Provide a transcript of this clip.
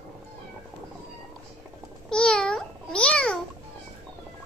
Meow, meow.